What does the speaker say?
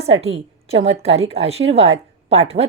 साठी चमत्कारिक आशीर्वाद पाठवत.